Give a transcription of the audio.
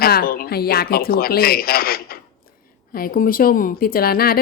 ครับผม ให้อยากให้ถูกเลข เป็นของขวัญให้ครับผม ให้คุณผู้ชมพิจารณา